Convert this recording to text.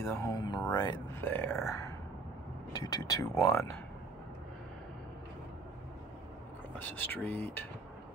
The home right there, 2221. Across the street.